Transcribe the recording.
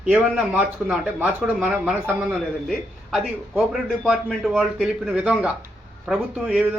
ఏమన్నా మార్చుకుందాం అంటే మార్చుకోవడం మనకు సంబంధం లేదండి. అది కోఆపరేటివ్ డిపార్ట్మెంట్ వాళ్ళు తెలిపిన విధంగా ప్రభుత్వం ఏ విధంగా.